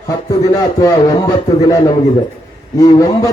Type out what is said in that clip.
10 ದಿನ ಅಥವಾ 9 ದಿನ ನಮಗಿದೆ. ಈ 9.